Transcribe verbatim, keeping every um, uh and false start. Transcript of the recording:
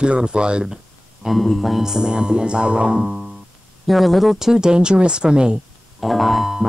Terrified. And we claim Samantha as our own. You're a little too dangerous for me. Am I?